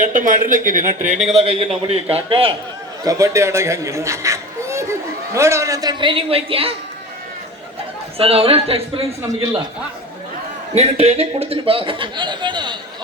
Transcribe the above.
ಎಟ್ಟು ಮಾಡಿರ್ಲಿಕ್ಕಿನಿ ನಾ ಟ್ರೈನಿಂಗ್ದಾಗ. ಈ ನಮನಿ ಕಾಕ ಕಬಡ್ಡಿ ಆಡಾಗ ಹೆಂಗಿನ? ನೋಡು, ಅವನ ಹತ್ರ ಟ್ರೈನಿಂಗ್ ಹೋಯ್ತೀಯಾ? ಸರ್, ಅವರಷ್ಟು ಎಕ್ಸ್ಪೀರಿಯನ್ಸ್ ನಮಗಿಲ್ಲ. ನೀನು ಟ್ರೈನಿಂಗ್ ಕೊಡ್ತೀನಿ ಬಾ.